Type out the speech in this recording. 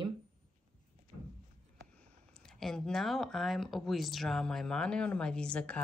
And now I'm withdraw my money on my Visa card.